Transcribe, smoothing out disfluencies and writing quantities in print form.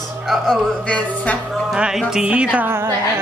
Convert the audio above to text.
Oh, there's Seth. Hi, Diva.